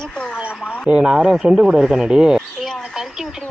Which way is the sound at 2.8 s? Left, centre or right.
Centre.